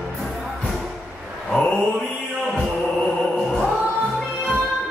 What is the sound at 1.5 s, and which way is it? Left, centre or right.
Mantra, centre.